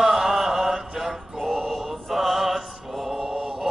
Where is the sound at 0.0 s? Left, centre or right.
Centre.